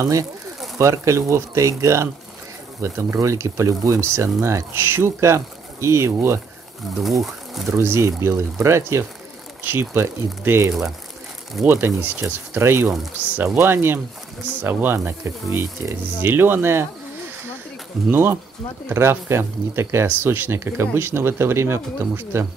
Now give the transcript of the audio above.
Парка львов Тайган. В этом ролике полюбуемся на Чука и его двух друзей, белых братьев Чипа и Дейла. Вот они сейчас втроем в саванне. Саванна, как видите, зеленая, но травка не такая сочная, как обычно в это время, потому что